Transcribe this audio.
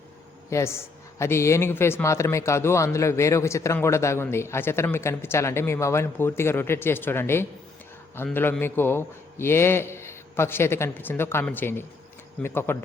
Yes, అది ఏనుగు face మాత్రమే కాదు, అందులో వేరొక చిత్రం కూడా దాగుంది. ఆ చిత్రం మీకు కనిపించాలంటే మీ మొబైల్ని పూర్తిగా రొటేట్ చేసి చూడండి. అందులో మీకు ఏ పక్షి అయితే కనిపించిందో కామెంట్ చేయండి. మీకు ఒక.